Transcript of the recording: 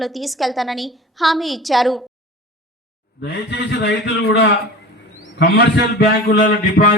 తీసుకెళ్తానని హామీ ఇచ్చారు. దయచేసి రైతులు కూడా కమర్షియల్ బ్యాంకులలో డిపాజిట్.